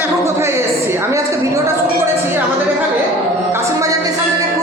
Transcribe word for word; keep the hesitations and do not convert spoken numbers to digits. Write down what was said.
এখন কোথায় এসেছি? আমি আজকে ভিডিওটা শুরু করেছি আমাদের এখানে কাশিমবাজার স্টেশন থেকে।